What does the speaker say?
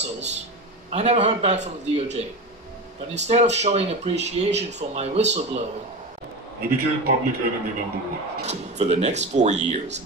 I never heard back from the DOJ. But instead of showing appreciation for my whistleblowing, I became public enemy number one. For the next 4 years,